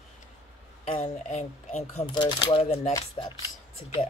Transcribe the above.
And converse. What are the next steps to get